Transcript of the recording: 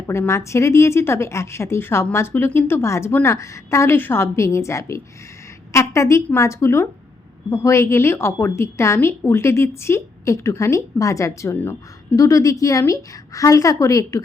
করে মাছ ছেড়ে দিয়েছি, তবে একসাথেই সব মাছগুলো কিন্তু ভাজবো না, তাহলে সব ভেঙে যাবে। একটা দিক মাছগুলোর হয়ে গেলে অপর দিকটা আমি উল্টে দিচ্ছি একটুখানি ভাজার জন্য। দুটো দিকই আমি হালকা করে একটু।